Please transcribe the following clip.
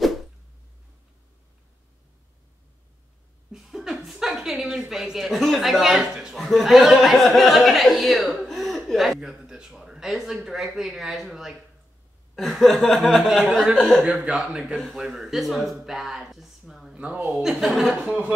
I can't even fake it. I can't. I should be looking at you. Yeah. You got the dishwater. I just looked directly in your eyes and was like, Neither of you have gotten a good flavor. This one's bad. Just smell it. No.